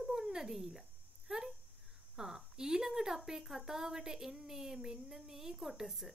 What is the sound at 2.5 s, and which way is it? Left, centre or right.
A woman's voice, centre.